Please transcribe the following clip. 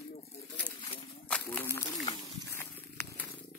थोडं मोठं नाही.